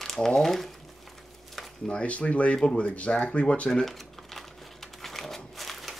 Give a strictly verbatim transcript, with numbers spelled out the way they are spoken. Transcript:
All nicely labeled with exactly what's in it. Uh,